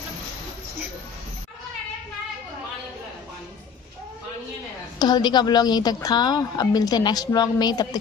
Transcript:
तो हल्दी का ब्लॉग यहीं तक था। अब मिलते हैं नेक्स्ट ब्लॉग में, तब तक।